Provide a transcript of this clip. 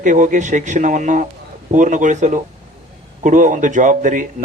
ಹೋಗಿ ಶಿಕ್ಷಣವನ್ನು ಪೂರ್ಣಗೊಳಿಸಲು ಕೊಡುವ ಒಂದು ಜವಾಬ್ದಾರಿ.